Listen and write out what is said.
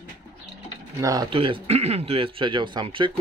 No, tu jest przedział samczyków.